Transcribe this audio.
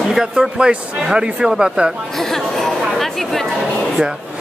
You got third place. How do you feel about that? I feel good. Yeah.